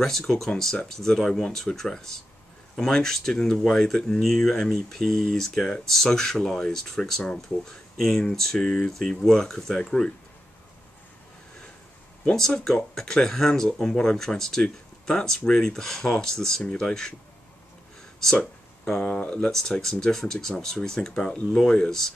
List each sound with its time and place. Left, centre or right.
0.0 s speech: centre
12.3 s speech: centre
18.2 s speech: centre
19.5 s speech: centre